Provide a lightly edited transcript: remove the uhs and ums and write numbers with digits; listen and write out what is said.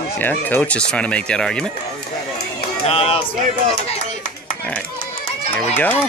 Yeah, coach is trying to make that argument. All right, here we go.